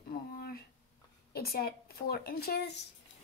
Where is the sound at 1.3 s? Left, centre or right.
Left.